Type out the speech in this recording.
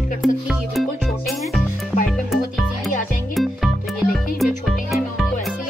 कर सकती हूँ। ये बिल्कुल छोटे हैं, बाइट में बहुत इजीली आ जाएंगे। तो ये देखें जो छोटे हैं मैं उनको ऐसे ही।